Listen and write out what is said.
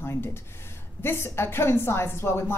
Behind it. This coincides as well with my